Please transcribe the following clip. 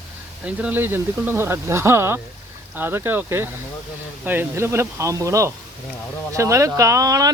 ഡേഞ്ചറല്ലേ, ജന്തുക്കളുണ്ടെന്ന് പറയല്ല, അതൊക്കെ ഓക്കെ. എന്തെങ്കിലും പോലെ പാമ്പുകളോ. പക്ഷെ എന്നാലും കാണാൻ.